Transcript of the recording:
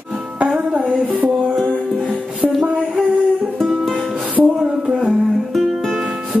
And I forfeit my head for a breath.